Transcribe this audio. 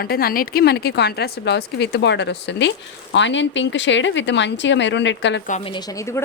ఉంటుంది. అన్నిటికీ మనకి కాంట్రాస్ట్ బ్లౌజ్కి విత్ బార్డర్ వస్తుంది. Onion pink shade with మంచిగా maroon red colour combination. ఇది కూడా.